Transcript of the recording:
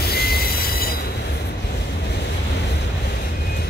(no speech)